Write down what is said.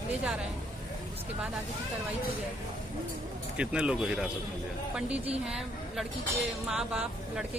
ले जा रहे हैं, उसके बाद आगे की कार्रवाई की जाएगी। कितने लोग को हिरासत में लिया? पंडित जी हैं, लड़की के माँ बाप, लड़के।